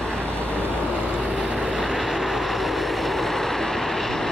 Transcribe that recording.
(no speech)